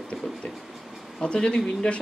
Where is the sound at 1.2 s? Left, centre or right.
Left.